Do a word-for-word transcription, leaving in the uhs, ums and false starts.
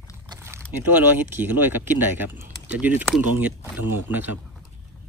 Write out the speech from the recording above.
เห็ดโรยหรือว่าเห็ดขี่กระโรยครับกินได้ครับ จะอยู่ในคุณของเห็ดละโงกนะครับ